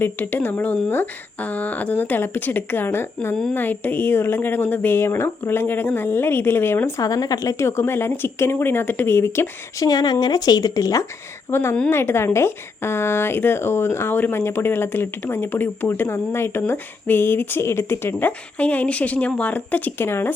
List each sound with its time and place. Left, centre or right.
0.0 s speech: left
7.0 s speech: left
7.6 s speech: left
9.7 s speech: left
11.5 s speech: left
18.1 s speech: left